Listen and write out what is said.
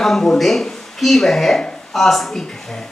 हम बोल दें कि वह आस्तिक है।